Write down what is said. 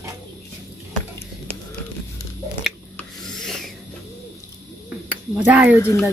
मजा आयो जिन्दगी।